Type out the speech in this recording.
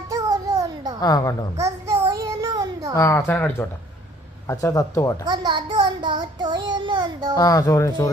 ആ കണ്ടു കണ്ടു. ആ അച്ഛനെ കടിച്ചോട്ടെ, അച്ഛൻ തത്ത് പോട്ടെ. ആ സോറി.